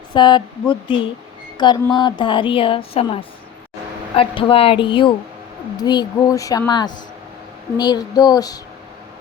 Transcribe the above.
સદબુદ્ધિ કર્મધારય સમાસ. અઠવાડિયું દ્વિગુ સમાસ. નિર્દોષ.